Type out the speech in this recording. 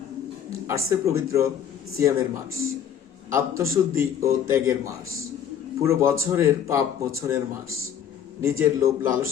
আসছে পবিত্র সিয়ামের মাস, আত্মশুদ্ধি ও ত্যাগের মাস, পুরো বছরের পাপ মোচনের মাস, নিজের লোভ লালসা।